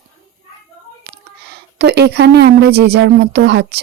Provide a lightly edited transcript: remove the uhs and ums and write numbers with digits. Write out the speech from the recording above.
তো এখানে আমরা যে যার মতো হাত।